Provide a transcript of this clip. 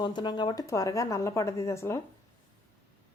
తోముతున్నాం కాబట్టి త్వరగా నల్లపడదు ఇది అసలు.